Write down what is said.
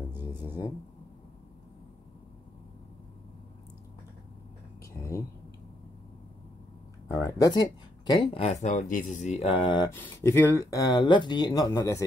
This is it. Okay. All right, that's it. Okay, so this is the if you love the not that's it.